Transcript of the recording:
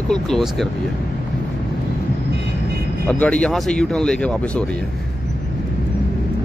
बिल्कुल क्लोज कर दी है। अब गाड़ी यहाँ से यू टर्न लेके वापस हो रही है।